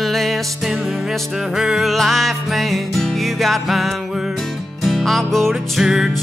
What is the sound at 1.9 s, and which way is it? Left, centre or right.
Music, centre.